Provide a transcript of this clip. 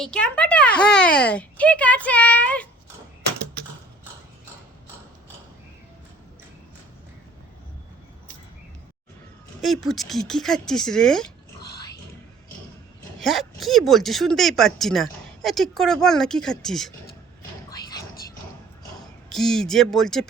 এই ক্যাম্পাটা? হ্যাঁ। ঠিক আছে। এই পুচকি, কি খাচ্ছিস রে? হ্যাঁ, কি বলছিস শুনতেই পাচ্ছি না। এ ঠিক করে বল না, কি খাচ্ছিস? কি যে বলছে।